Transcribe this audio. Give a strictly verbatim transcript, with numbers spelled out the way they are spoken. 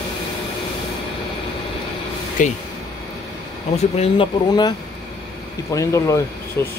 Ok, vamos a ir poniendo una por una y poniendo sus.